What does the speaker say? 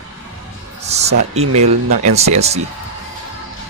Sa email ng NCSC.